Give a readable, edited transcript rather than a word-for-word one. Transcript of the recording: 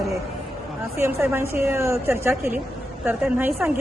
CM साहेबांशी चर्चा केली तर त्यांनाही सांगितलं.